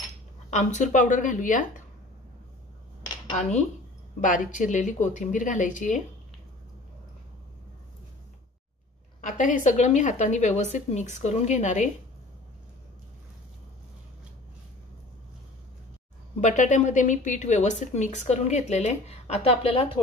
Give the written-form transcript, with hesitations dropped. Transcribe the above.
आमचूर powder घालूयात आणि बारीक चिरलेली कोथिंबीर घालायची आहे. आता हे सगळं मी हाताने व्यवस्थित मिक्स करून घेणार आहे. बटाट्यामध्ये मी पीठ व्यवस्थित मिक्स करून घेतलेले. आता आपल्याला